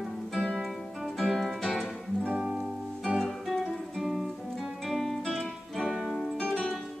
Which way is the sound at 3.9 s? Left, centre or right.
Centre.